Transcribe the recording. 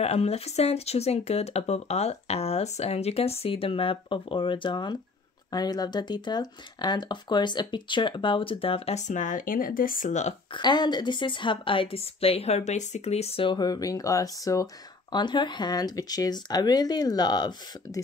Maleficent choosing good above all else, and you can see the map of Auradon. I really love that detail. And of course a picture about Dove as Mal in this look. And this is how I display her basically, so her ring also on her hand, which is, I really love this.